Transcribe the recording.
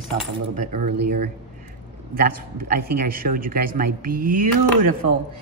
Up a little bit earlier. I think I showed you guys my beautiful